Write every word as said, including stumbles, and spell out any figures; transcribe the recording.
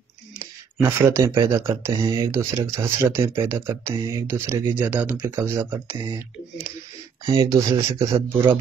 नफ़रतें पैदा करते हैं, एक दूसरे की हसरतें पैदा करते हैं, एक दूसरे की जायदादों पे कब्ज़ा करते हैं, एक दूसरे के साथ बुरा।